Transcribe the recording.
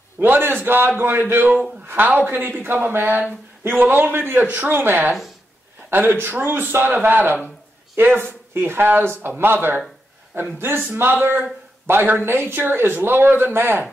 What is God going to do? How can he become a man? He will only be a true man and a true son of Adam if he has a mother. And this mother, by her nature, is lower than man.